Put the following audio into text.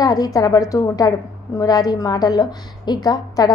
మురారి తడబడుతూ ఉంటాడు. మురారి మాటల్లో ఇంకా.